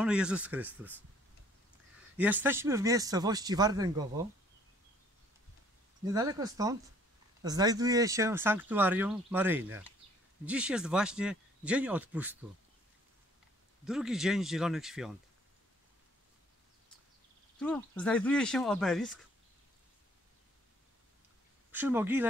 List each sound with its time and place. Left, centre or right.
0.0 s speech: centre
2.1 s speech: centre
6.0 s speech: centre
13.8 s speech: centre
17.6 s speech: centre
21.7 s speech: centre